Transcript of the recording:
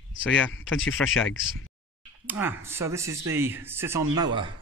So yeah, plenty of fresh eggs. So this is the sit-on mower.